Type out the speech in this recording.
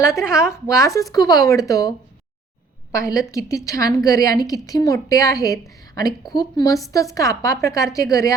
मला तर हा वासच खूप आवडतो. पाहिलं किती छान गरे आणि किती मोठे आहेत आणि खूप मस्तच कापा प्रकारचे गरे.